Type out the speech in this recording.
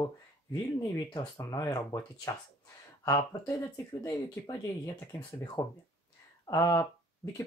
Вільний від основної роботи час. А проте для цих людей Вікіпедія є таким собі хобі.